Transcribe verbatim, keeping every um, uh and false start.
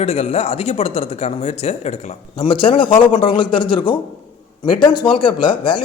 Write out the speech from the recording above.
களில் அதிகப்படுத்துறதுக்கான முயற்சியை எடுக்கலாம். நம்ம சேனலை ஃபாலோ பண்ணுறவங்களுக்கு தெரிஞ்சிருக்கும், mid and small கேப்பில் வேல்யூ.